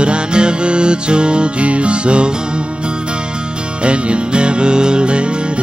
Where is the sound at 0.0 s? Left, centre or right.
Right.